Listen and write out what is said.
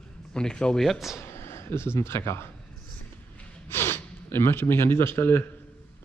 Und ich glaube, jetzt ist es ein Trecker. Ich möchte mich an dieser Stelle